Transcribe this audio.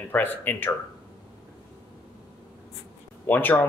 And press enter. Once you're on